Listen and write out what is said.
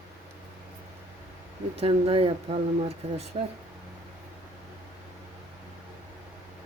Bir tane daha yapalım arkadaşlar.